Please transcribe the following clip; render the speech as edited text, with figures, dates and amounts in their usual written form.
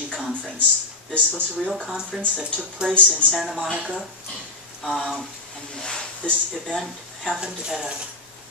Conference. This was a real conference that took place in Santa Monica, and this event happened at a